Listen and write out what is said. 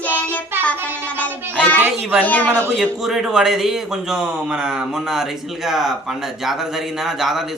అయితే ఇవన్నీ మనకు ఎక్కువ రేటు పడేది. కొంచెం మన మొన్న రీసెంట్గా పండగ జాతర జరిగిందన్న జాతర.